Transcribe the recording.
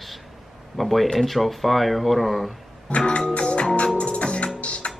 My boy intro fire, hold on.